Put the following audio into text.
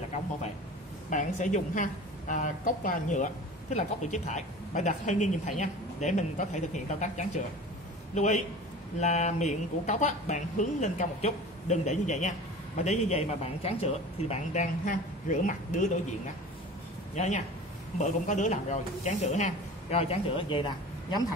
Là cái ống bảo vệ. Bạn sẽ dùng ha cốc nhựa, tức là cốc tự chất thải, bạn đặt hơi nghiêng giùm thầy nha, để mình có thể thực hiện thao tác tráng sữa. Lưu ý là miệng của cốc á, bạn hướng lên cao một chút, đừng để như vậy nha. Mà để như vậy mà bạn tráng sữa thì bạn đang ha rửa mặt đứa đối diện đó, nhớ nha. Bữa cũng có đứa làm rồi, tráng sữa ha. Rồi tráng sữa vậy nè, nhắm thẳng.